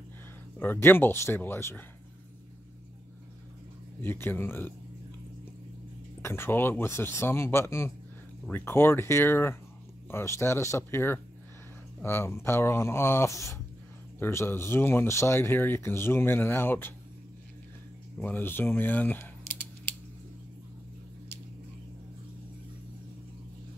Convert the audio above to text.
Or gimbal stabilizer. You can control it with the thumb button, record here, status up here, power on off. There's a zoom on the side here. You can zoom in and out. You want to zoom in.